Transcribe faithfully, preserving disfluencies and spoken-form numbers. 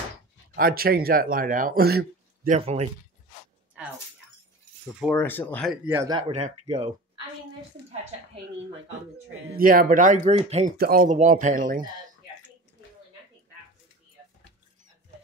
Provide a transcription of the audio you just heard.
I'd change that light out. Definitely. Oh, yeah. The fluorescent light, yeah, that would have to go. I mean, there's some touch-up painting, like on the trim. Yeah, but I agree, paint the, all the wall paneling. The, yeah, paint the paneling. I think that would be a, a good.